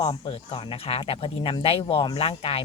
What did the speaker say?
อร์มเปิดก่อนนะคะ แต่พอดีนำได้วอร์มร่างกาย